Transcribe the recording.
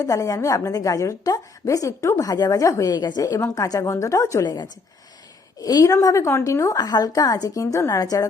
তাহলে জানবে আপনাদের গাজরটা বেশ একটু ভাজা ভাজা হয়ে গেছে এবং কাঁচা গন্ধটাও চলে গেছে। এইরকমভাবে কন্টিনিউ হালকা আছে কিন্তু নাড়াচাড়া।